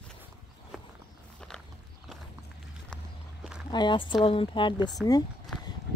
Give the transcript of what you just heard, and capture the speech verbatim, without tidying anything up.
Ayaz salonun perdesini.